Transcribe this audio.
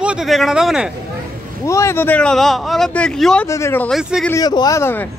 वो तो देखना था मैंने, वो ही तो देखना था। अरे देखियो तो देखना था, इससे के लिए तो आया था मैं।